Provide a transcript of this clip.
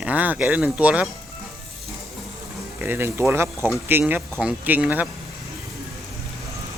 แกะได้หนึ่งตัวแล้วครับ แกะได้หนึ่งตัวแล้วครับ ของจริงครับ ของจริงนะครับ